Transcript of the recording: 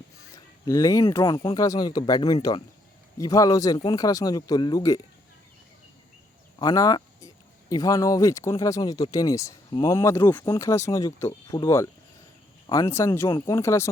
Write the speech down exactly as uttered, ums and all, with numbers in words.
Lane ড্রন কোন খেলার সঙ্গে যুক্ত? ব্যাডমিন্টন। ইভা লোজেন কোন খেলার সঙ্গে যুক্ত? লুগে। আনা ইভানোভিচ কোন খেলার সঙ্গে যুক্ত? টেনিস। মোহাম্মদ রুফ কোন খেলার সঙ্গে যুক্ত? ফুটবল। আনসান জোন কোন খেলার সঙ্গে?